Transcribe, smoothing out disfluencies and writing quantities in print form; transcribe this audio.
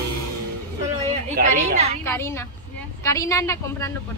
Solo ella. Y Karina. Karina. Karina anda comprando por